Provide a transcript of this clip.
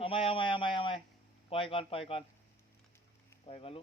เอาใหม่ เอาใหม่ เอาใหม่ เอาใหม่ ปล่อยก่อน ปล่อยก่อน ปล่อยก่อนลูก